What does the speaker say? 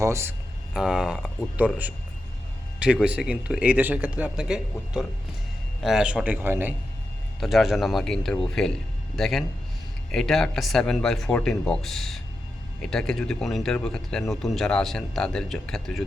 সহজ উত্তর ঠিক হয়েছে, কিন্তু এই দেশের ক্ষেত্রে আপনাকে উত্তর সঠিক হয় নাই, তো যার জন্য আমাকে ইন্টারভিউ ফেল। দেখেন, এটা একটা 7 by 14 box. এটাকে যদি কোনো ইন্টারভিউ ক্ষেত্রে নতুন যারা আসেন তাদের ক্ষেত্রে যদি